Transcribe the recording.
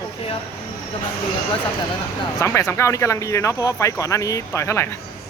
โอเคครับกำลังดีครับ138 139 38 39นี่กำลังดีเลยเนาะเพราะว่าไฟต์ก่อนหน้านี้ต่อยเท่าไหร่นะ